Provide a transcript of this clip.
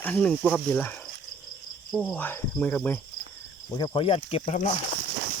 อันหนึ่งตัวครับเดี๋ยวละ โอ้ยเมื่อยครับเมื่อย ผมครับขออนุญาตเก็บนะครับเนาะ